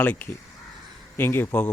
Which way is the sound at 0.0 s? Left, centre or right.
Left.